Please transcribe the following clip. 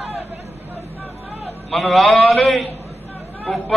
మనం రావాలి. కుప్ప.